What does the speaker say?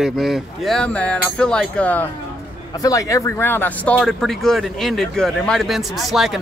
Man. Yeah, man. I feel like every round I started pretty good and ended good. There might have been some slacking.